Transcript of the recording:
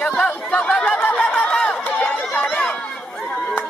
Go, go, go, go, go, go, go, go, go! Yeah, you got it.